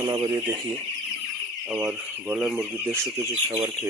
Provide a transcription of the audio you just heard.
না বাড়িয়ে দেখি আমার ব্রয়লার মুরগি 150 কেজি খাবার খেয়ে।